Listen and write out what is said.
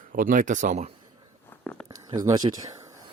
Одна й та сама. Значить,